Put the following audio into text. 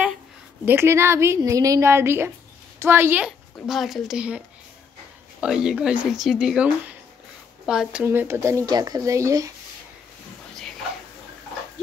देख लेना, अभी नई नई डाल रही है। तो आइए बाहर चलते हैं। और ये गाइस एक चीज़ दिखाऊँ, बाथरूम में पता नहीं क्या कर रही है।